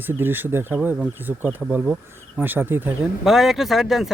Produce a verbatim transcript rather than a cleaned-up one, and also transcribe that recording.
কিছু দৃশ্য দেখাবো এবং কিছু কথা বলবো, আমার সাথেই থাকেন। ভাই, একটু সাইড দেন।